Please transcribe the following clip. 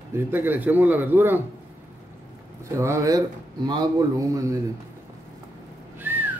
Ahorita que le echemos la verdura, se va a ver más volumen, miren.